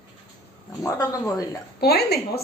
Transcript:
അങ്ങോട്ടൊന്നും പോയില്ല. പോയെന്നേ.